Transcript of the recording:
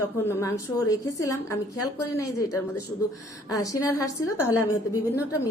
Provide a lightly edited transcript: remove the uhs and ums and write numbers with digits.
যখন মাংস রেখেছিলাম আমি খেয়াল করি নাই যে এটার মধ্যে শুধু সিনার হাড় ছিল, তাহলে আমি হয়তো বিভিন্নটা।